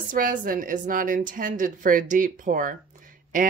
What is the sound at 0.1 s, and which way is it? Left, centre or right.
A woman's voice, right.